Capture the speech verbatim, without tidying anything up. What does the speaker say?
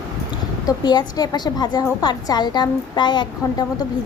তো পেঁয়াজটা এপাশে ভাজা হোক, আর চালটা আমি প্রায় এক ঘন্টা মতো ভিজিয়ে।